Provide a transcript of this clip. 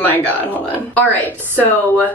My god, hold on. Alright, so